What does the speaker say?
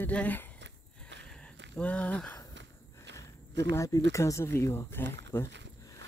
Today? Well, it might be because of you, okay? But